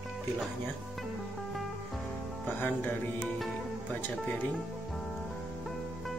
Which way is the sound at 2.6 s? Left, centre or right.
Left.